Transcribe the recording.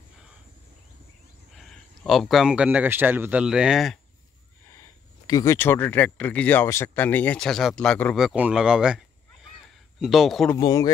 अब काम करने का स्टाइल बदल रहे हैं, क्योंकि छोटे ट्रैक्टर की जो आवश्यकता नहीं है। 6-7 लाख रुपए कौन लगा हुआ है, 2 खुड़ बोएंगे।